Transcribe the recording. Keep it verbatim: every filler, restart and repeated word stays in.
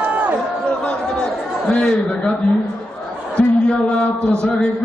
Nee, dat gaat niet. Tien jaar later zag ik.